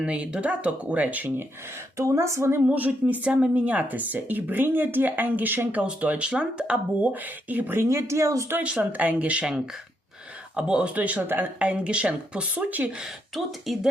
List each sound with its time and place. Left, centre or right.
0.0 s speech: right
2.0 s speech: right
2.6 s speech: right
5.8 s speech: right
7.1 s speech: right
7.8 s speech: right
8.8 s speech: right
10.5 s speech: centre
10.9 s speech: right
13.7 s speech: centre